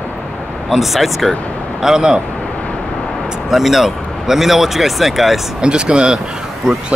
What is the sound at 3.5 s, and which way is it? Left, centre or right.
Speech, centre.